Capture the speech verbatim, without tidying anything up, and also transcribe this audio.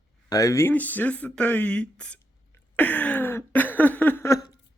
А він ще стоїть.